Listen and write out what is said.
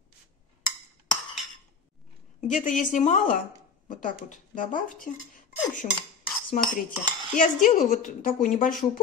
Где-то если мало, вот так вот добавьте. В общем, смотрите. Я сделаю вот такую небольшую